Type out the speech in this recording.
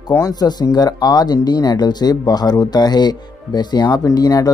कौन सा सिंगर आज इंडियन आइडल से बाहर होता है। वैसे आप इंडियन आइडल।